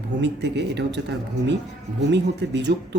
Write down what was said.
ভূমির থেকে, এটা হচ্ছে তার ভূমি, ভূমি হতে বিযুক্ত।